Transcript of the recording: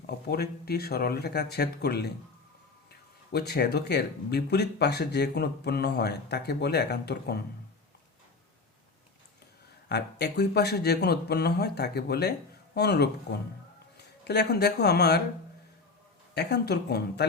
অপর একটি সরলরেখা ছেদ করলে ওই ছেদকের বিপরীত পাশে যে কোণ উৎপন্ন হয় তাকে বলে একান্তর কোণ, আর একই পাশে যে কোণ উৎপন্ন হয় তাকে বলে অনুরূপ কোণ। তাহলে এখন দেখো আমার একান্তর কোণ, তাহলে।